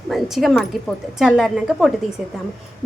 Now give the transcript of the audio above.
మంచిగా మగ్గిపోతాయి. చల్లారినాక పొట్టు తీసేద్దాము.